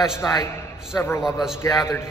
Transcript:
Last night, several of us gathered.